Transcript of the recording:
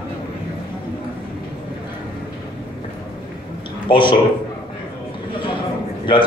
Posso? Grazie.